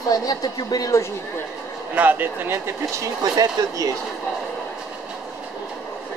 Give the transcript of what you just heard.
Niente più Berillo 5. No, ha detto niente più 5, 7 o 10.